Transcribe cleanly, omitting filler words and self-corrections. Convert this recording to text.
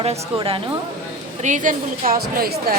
Models కూడాను reasonable కాస్ట్లో ఇస్తారు.